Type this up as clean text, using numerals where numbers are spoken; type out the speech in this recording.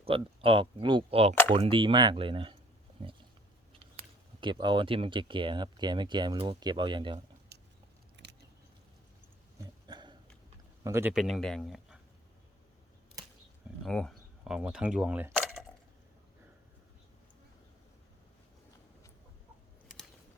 ก็ออกลูกออกผลดีมากเลยนะ เก็บเอาที่มันแก่ๆครับ แก่ไม่แก่ไม่รู้เก็บเอาอย่างเดียว มันก็จะเป็นแดงๆเนี่ย โอ้ออกมาทั้งยวงเลย